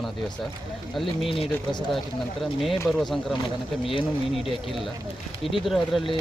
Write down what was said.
ದಿವಸ ಅಲ್ಲಿ ಮೀನು ಹಿಡಿದು ಪ್ರಸಾದ ಹಾಕಿದ ನಂತರ ಮೇ ಬರುವ ಸಂಕ್ರಮಣ ತನಕ ಏನು ಮೀನು ಹಿಡಿಯೋಕ್ಕಿಲ್ಲ. ಹಿಡಿದರೂ ಅದರಲ್ಲಿ.